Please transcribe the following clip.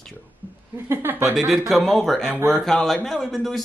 True. But they did come over, and we're kind of like, man, we've been doing